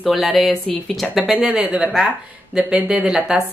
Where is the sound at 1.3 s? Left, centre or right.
Centre.